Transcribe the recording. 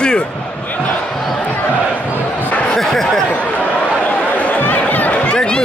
Kijk.